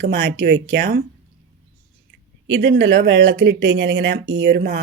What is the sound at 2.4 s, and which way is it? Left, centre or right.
Speech, right.